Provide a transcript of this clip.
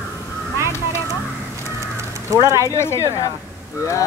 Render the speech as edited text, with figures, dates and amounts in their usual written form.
थोड़ा राइट में, सेंटर में।